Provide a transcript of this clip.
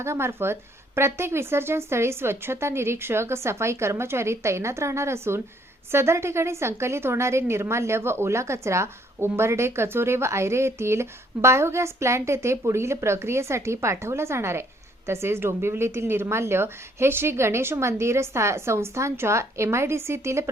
विभागामार्फत प्रत्येक विसर्जन स्थळी स्वच्छता निरीक्षक, सफाई कर्मचारी तैनात राहणार असून सदर ठिकाणी संकलित होणारे निर्माल्य व ओला कचरा उंबर्डे, कचोरे व आयरे येथील बायोगॅस प्लांट येथे पुढील प्रक्रियेसाठी पाठवला जाणार आहे. तसेच डोंबिवलीतील निर्माल्य हे श्री गणेश मंदिर संस्थांच्या MIDCतील.